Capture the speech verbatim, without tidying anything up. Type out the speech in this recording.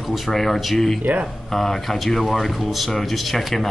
For A R G. Yeah. Uh, Kaijudo articles. So just check him out.